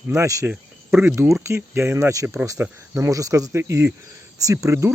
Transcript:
Наші придурки, я иначе просто не можу сказати, і ці придурки.